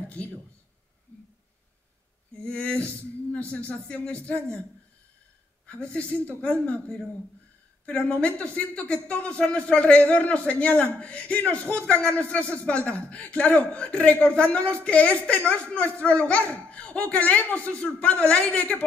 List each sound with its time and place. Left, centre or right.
1.1 s a sound: left
2.4 s speech: centre
5.7 s speech: left